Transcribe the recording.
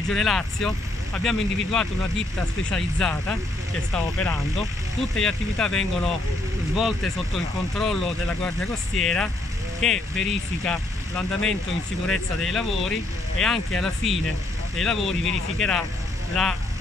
Regione Lazio. Abbiamo individuato una ditta specializzata che sta operando. Tutte le attività vengono svolte sotto il controllo della Guardia Costiera, che verifica l'andamento in sicurezza dei lavori e anche alla fine dei lavori verificherà la